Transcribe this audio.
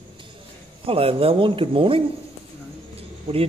Hello, Lelwin. Good morning. What are you